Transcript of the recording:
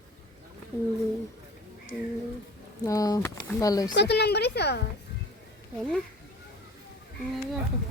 ও, ভালো হয়েছে। কত নম্বর হইছস? না।